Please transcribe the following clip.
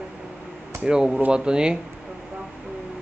이라고 물어봤더니.